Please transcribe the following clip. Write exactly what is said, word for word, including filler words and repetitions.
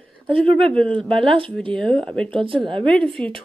As you can remember in my last video, I made Godzilla. I made a few